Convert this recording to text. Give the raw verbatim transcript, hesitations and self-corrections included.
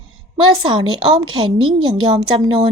เมื่อสาวในอ้อมแขนนิ่งอย่างยอมจำนน